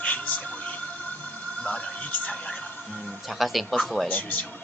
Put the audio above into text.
ฉาก cutscene โคตรสวยเลย